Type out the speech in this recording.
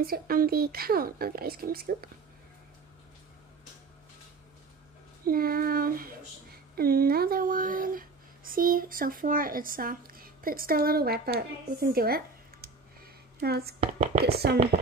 On the cone of the ice cream scoop. Now, another one. See, so far it's still a little wet, but we can do it. Now let's get some.